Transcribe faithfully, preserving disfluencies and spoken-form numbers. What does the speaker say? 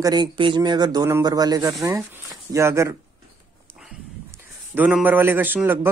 करें एक पेज में, अगर दो नंबर वाले कर रहे हैं या अगर दो नंबर वाले क्वेश्चन लगभग।